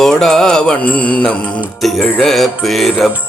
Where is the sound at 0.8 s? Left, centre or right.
Left.